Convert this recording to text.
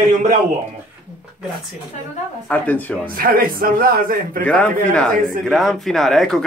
Eri un bravo uomo. Grazie mille. Salutava sempre. Attenzione. Salutava sempre. Gran finale, gran finale. Ecco.